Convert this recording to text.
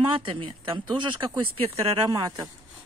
Ароматами. Там тоже ж какой спектр ароматов.